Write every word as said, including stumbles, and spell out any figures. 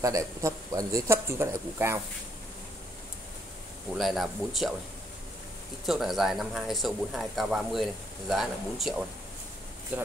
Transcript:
Ta để củ thấp, còn dưới thấp chúng ta để củ cao. Củ này là bốn triệu này. Kích thước là dài năm mươi hai, sâu bốn mươi hai, cao ba mươi này, giá là bốn triệu này. Rất là